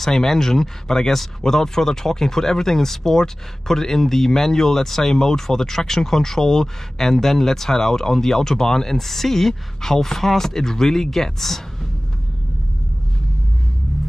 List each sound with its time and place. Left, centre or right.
0.0 s speech: centre